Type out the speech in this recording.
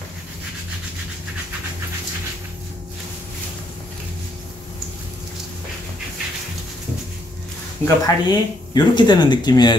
그러니까 팔이 이렇게 되는 느낌이어야.